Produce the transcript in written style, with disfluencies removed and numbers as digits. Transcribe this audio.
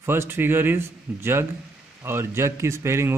First figure is jug, और जग की spelling.